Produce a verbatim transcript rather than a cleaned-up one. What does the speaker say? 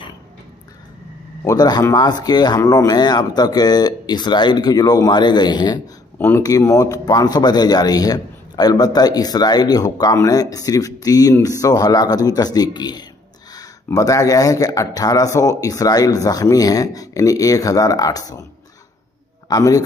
उधर हमास के हमलों में अब तक इसराइल के जो लोग मारे गए हैं उनकी मौत पाँच सौ बताई जा रही है। अलबत्ता इसराइली हुक्काम ने सिर्फ तीन सौ हलाकत की तस्दीक की है। बताया गया है कि अट्ठारह सौ इसराइल ज़ख्मी हैं, यानी एक हज़ार आठ सौ। अमेरिका।